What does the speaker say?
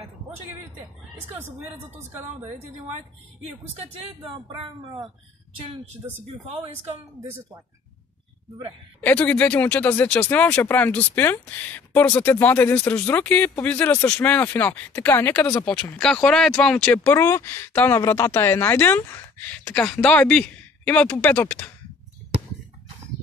Какво ще ги видите? Искам да се абонирате за този канал, да дадете един лайк и ако искате да направим челендж да си бием фаула, искам 10 лайка. Добре. Ето ги двете момчета, с ще снимам, ще правим дуспи. Първо са те двамата един срещу друг и победителя срещу мен на финал. Така, нека да започваме. Така, хора, е това момче първо, там на вратата е найден. Така, давай би. Има по 5 опита.